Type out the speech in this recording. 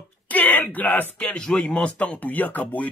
Quelle grâce, quelle joie immense ntango toyaka boye.